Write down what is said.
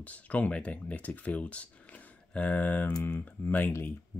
Strong magnetic fields, mainly.